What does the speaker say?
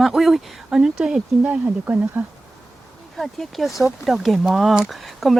อุ้ยอุ้ยอันนั้นเจอเห็ดกินได้ค่ะเดี๋ยวก่อนนะคะ นี่ค่ะเทียเกียวซบดอกใหญ่มากกำ